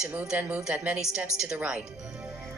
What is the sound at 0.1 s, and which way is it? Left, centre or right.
A woman's voice, right.